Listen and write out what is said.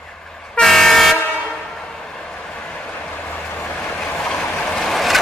(no speech)